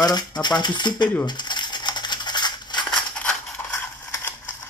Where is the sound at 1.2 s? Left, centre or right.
Left.